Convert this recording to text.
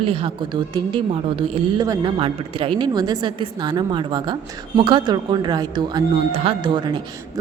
ಹಾಕೋದು, ತಿಂಡಿ ಮಾಡೋದು ಎಲ್ಲವನ್ನ ಮಾಡಿಬಿಡ್ತೀರ. ಇನ್ನೇನು ಒಂದೇ ಸರ್ತಿ ಸ್ನಾನ ಮಾಡುವಾಗ ಮುಖ ತೊಳ್ಕೊಂಡ್ರಾಯ್ತು ಅನ್ನುವಂತಹ ಧೋರಣೆ.